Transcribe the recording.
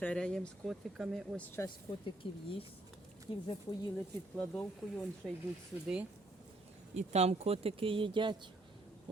Вечеряєм з котиками, ось часть котиків їсть. Ті вже поїли під кладовкою, он ще йдуть сюди. І там котики їдять.